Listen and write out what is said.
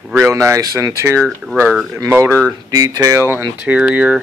Real nice interior motor detail interior.